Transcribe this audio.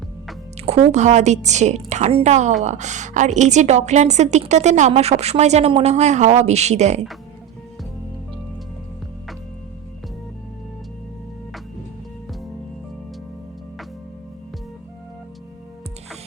খুব হাওয়া দিচ্ছে, ঠান্ডা হাওয়া। আর এই যে ডকল্যান্ডসের দিকটাতে না আমার সবসময় যেন মনে হয় হাওয়া বেশি দেয়।